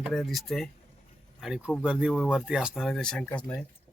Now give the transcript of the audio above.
इकडे दिसते आणि खूप गर्दी वरती असणार आहे, ते शंकाच नाही.